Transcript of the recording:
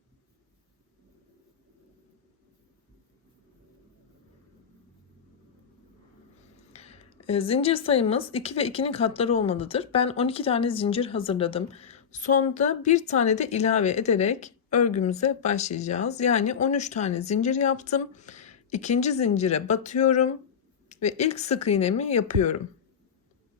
Zincir sayımız 2 ve 2'nin katları olmalıdır. Ben 12 tane zincir hazırladım. Sonda bir tane de ilave ederek örgümüze başlayacağız. Yani 13 tane zincir yaptım. İkinci zincire batıyorum ve ilk sık iğnemi yapıyorum.